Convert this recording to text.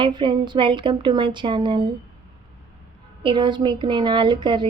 Hi friends, welcome to my channel. ఈరోజు మీకు నేను ఆలు కర్రీ.